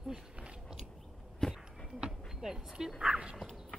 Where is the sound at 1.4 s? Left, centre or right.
Centre.